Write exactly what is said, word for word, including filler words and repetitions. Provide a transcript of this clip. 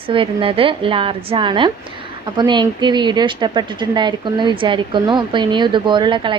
വരുന്നത് ലാർജാണ്. അപ്പോൾ നിങ്ങൾക്ക് വീഡിയോ ഇഷ്ടപ്പെട്ടിട്ടുണ്ടായിരിക്കും എന്ന് വിചാരിക്കുന്നു. അപ്പോൾ ഇനിയും ഇതുപോലുള്ള കള.